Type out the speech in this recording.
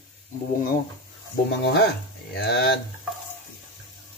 Bumango. Bumango ha. Ayan.